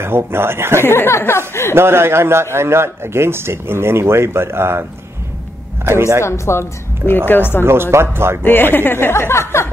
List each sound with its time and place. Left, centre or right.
0.0 s speech: right
0.8 s a woman's voice: left
1.8 s speech: right
5.9 s speech: right
6.2 s a woman's voice: left
7.6 s speech: right
8.5 s a woman's voice: left